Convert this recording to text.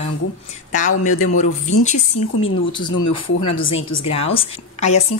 Tá? O meu demorou 25 minutos no meu forno a 200 graus. Aí assim